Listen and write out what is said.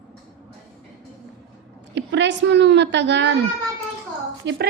I-press mo ng matagal. Napatay ko. I-press.